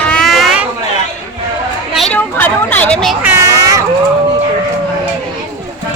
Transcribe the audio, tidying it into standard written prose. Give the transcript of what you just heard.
ไหนดูขอดูหน่อยได้ไหมคะ